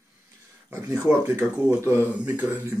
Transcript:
От нехватки какого-то микроэлемента.